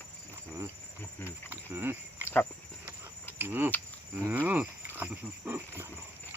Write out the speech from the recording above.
ครับ